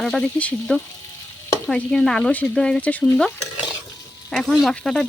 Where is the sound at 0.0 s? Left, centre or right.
Centre.